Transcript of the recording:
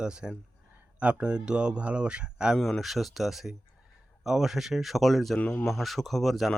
আছেন। আপনাদের দোয়া ও ভালোবাসা আমি অনেক সুস্থ আছি। অবশেষে সকলের জন্য মহা সুখবর জানা।